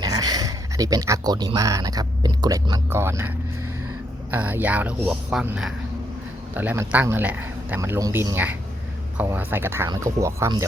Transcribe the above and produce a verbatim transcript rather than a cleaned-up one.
นะฮะอันนี้เป็นอากโกนิมานะครับ เป็นเกล็ดมังกรนะฮะ ยาวแล้วหัวคว่ำนะฮะ ตอนแรกมันตั้งนั่นแหละ แต่มันลงดินไง พอใส่กระถางมันก็หัวคว่ำเดี๋ยว